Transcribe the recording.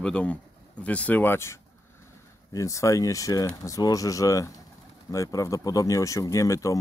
Będą wysyłać, więc fajnie się złoży, że najprawdopodobniej osiągniemy tą